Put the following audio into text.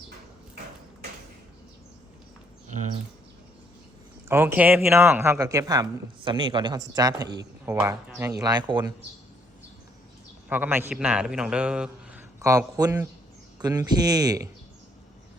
โอเคพี่น้อง เฮาก็เก็บภาพส่ำนี้ก่อน เดี๋ยวเฮาสิจัดให้อีก เพราะว่ายังอีกหลายคน พ้อกันใหม่คลิปหน้าเด้อพี่น้องเด้อ ขอบคุณคุณพี่